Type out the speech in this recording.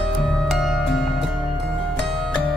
(no speech)